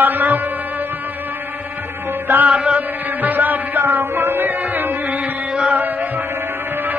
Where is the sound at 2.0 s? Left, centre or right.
Right.